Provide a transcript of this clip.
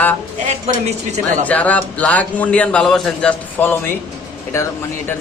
একবারে মিচমিচে কালা। মানে যারা ব্ল্যাক মুন্ডিয়ান ভালোবাসেন, just follow me. এটার মানে এটার।